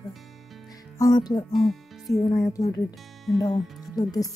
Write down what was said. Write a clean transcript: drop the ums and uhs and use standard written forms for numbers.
But I'll see when I upload it, and I'll upload this.